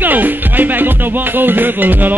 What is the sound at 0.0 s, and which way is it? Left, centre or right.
Music, right.